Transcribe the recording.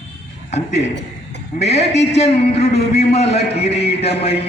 అంతే. మేటి చంద్రుడు విమల కిరీటమై.